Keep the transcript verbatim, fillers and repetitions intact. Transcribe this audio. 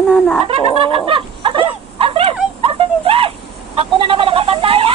Na na ako. Atras, atras, atras, atras, atras! Ako na naman nakapatay.